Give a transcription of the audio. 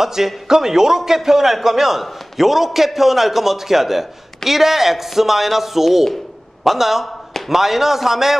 맞지? 그러면 요렇게 표현할 거면 어떻게 해야 돼? 1의 x-5 맞나요? 마이너스 3의.